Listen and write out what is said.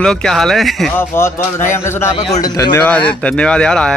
लोग क्या हाल है? बहुत बहुत बधाई, हमने सुना आपका गोल्डन। धन्यवाद धन्यवाद यार।